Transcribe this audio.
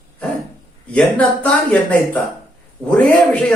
என்னத்தான் என்னைத்தான் ஒரே விஷயம்.